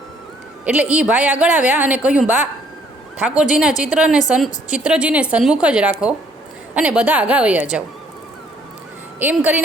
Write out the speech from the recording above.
એટલે એ ભાઈ આગળ આવ્યા અને કહ્યું, બા, ઠાકોરજીના ચિત્રજીને સન્મુખ જ રાખો અને બધા આગા વયા જાઓ. એમ કરીને.